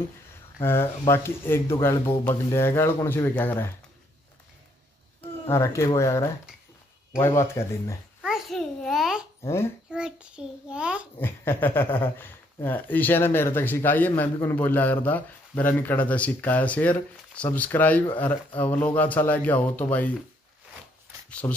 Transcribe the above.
बाकी एक दो गैल वो बक लिया, गैल कौन सी वे क्या करे? हाँ, रखे वो क्या करे? वही बात कर दी इनने। हैं? ईशा ने मेरे तक सिखाई है, मैं भी कोनी बोल्या करता, मेरा नहीं कड़ा था सिखा है। शेयर, सब्सक्राइब और व्लॉग अच्छा लग गया हो तो भाई।